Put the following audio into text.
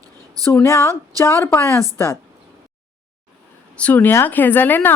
सुण्याक चार पांय आसतात. सुण्याक हें जालें नांव.